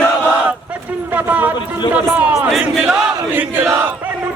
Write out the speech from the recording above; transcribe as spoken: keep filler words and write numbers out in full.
জিন্দাবাদ, জিন্দাবাদ। ইনকিলাব, ইনকিলাব।